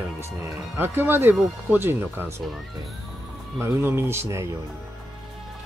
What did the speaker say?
うにですね。あくまで僕個人の感想なんで、まあ、鵜呑みにしないように。